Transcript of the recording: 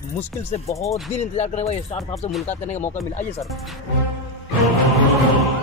मुश्किल से बहुत दिन इंतजार करने के बाद स्टार साहब से मुलाकात करने का मौका मिला। आइए सर।